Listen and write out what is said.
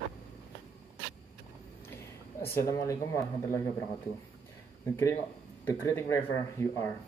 Assalamualaikum warahmatullahi wabarakatuh. The greeting wherever you are.